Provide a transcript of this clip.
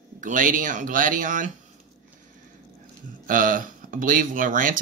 Gladion. I believe Loranta